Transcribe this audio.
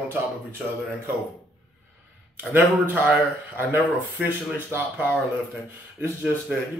On top of each other and COVID. I never retired. I never officially stopped powerlifting. It's just that, you